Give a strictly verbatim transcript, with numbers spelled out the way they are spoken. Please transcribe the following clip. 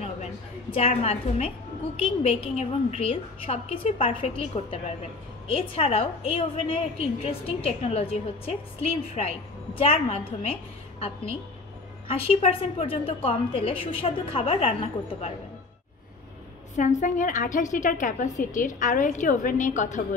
Oven, যার মাধ্যমে cooking, baking এবং গ্রিল সব কিছুই পারফেক্টলি করতে পারবেন। এছাড়াও এই ওভেনের একটি ইন্টারেস্টিং টেকনোলজি হচ্ছে স্লিম ফ্রাই, যার মাধ্যমে আপনি আশি পার্সেন্ট পর্যন্ত কম তেলে সুস্বাদু খাবার রান্না করতে পারবেন। স্যামসাংয়ের আঠাশ লিটার ক্যাপাসিটির আরও একটি ওভেন নিয়ে কথা বলি।